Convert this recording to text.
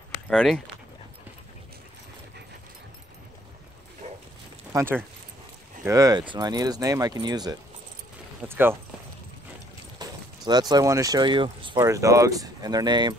Ready? Hunter. Good. So when I need his name, I can use it. Let's go. So that's what I want to show you as far as dogs and their name.